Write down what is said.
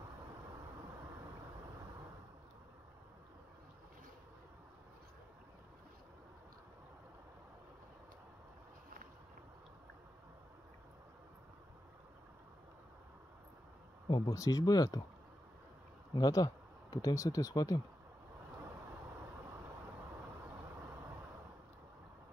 Obosit băiatul. Gata? Putem să te scoatem?